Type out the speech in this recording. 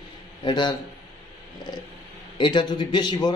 এটা যদি বেশি বড়।